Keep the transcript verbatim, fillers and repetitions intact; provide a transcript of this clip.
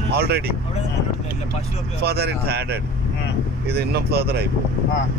Already. Further it's added. ഇത് இன்னும் further ஆகி போகும்.